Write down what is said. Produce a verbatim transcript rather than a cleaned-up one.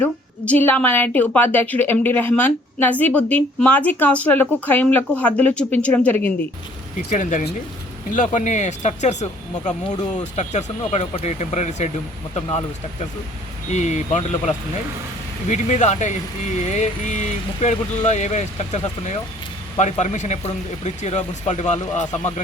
జిల్లా మైనారిటీ ఉపాధ్యక్షుడు ఎండి రెహమాన్, నజీబుద్దీన్, మాజీ కౌన్సిలర్లకు ఖయూంలకు హద్దులు చూపించడం జరిగింది. ఫిక్స్ చేయడం జరిగింది. ఇందులో కొన్ని స్ట్రక్చర్స్, ఒక మూడు స్ట్రక్చర్స్, ఒకటి ఒకటి టెంపరీ షెడ్, మొత్తం నాలుగు స్ట్రక్చర్స్ ఈ బౌండరీ లోపల వస్తున్నాయి. వీటి మీద అంటే ఈ- ఈ ఏ ఈ ముప్పై ఏడు గుంటల్లో ఏవే స్ట్రక్చర్స్ వస్తున్నాయో వాటి పర్మిషన్ ఎప్పుడు ఉంది- ఎప్పుడు ఇచ్చారో మున్సిపాలిటీ వాళ్ళు ఆ సమగ్ర.